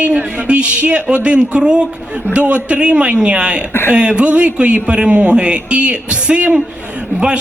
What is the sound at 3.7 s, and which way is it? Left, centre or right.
Speech, left.